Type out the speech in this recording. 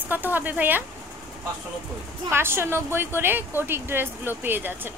কত হবে ভাইয়া? 590। 590 করে কোটিক ড্রেসগুলো পেয়ে যাচ্ছেন।